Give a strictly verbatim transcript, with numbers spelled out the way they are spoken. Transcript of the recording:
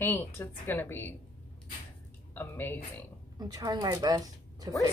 Paint, it's gonna be amazing. I'm trying my best to Where's